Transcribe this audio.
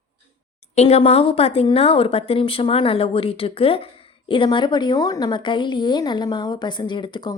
எங்கள் மாவு பார்த்திங்கன்னா ஒரு 10 நிமிஷமாக நல்லா ஊறிட்டுருக்கு. இதை மறுபடியும் நம்ம கையிலேயே நல்ல மாவை பிசைஞ்சு எடுத்துக்கோங்க.